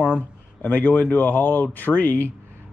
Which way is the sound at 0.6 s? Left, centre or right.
Left.